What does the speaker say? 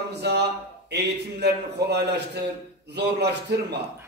Eğitimlerini kolaylaştır, zorlaştırma.